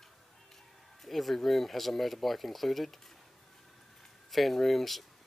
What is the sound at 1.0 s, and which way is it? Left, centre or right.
Speech, centre.